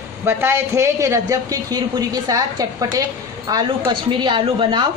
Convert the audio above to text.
बताए थे कि रज्जब की खीर पूरी के साथ चटपटे आलू, कश्मीरी आलू बनाओ।